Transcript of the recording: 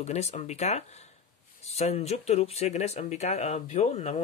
गणेश अंबिका संयुक्त रूप से गणेश अंबिका भ्यो नमो।